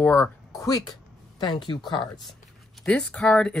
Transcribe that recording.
Or quick thank you cards. This card